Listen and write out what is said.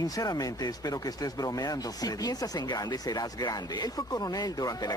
Sinceramente, espero que estés bromeando, Freddy. Si piensas en grande, serás grande. Él fue coronel durante la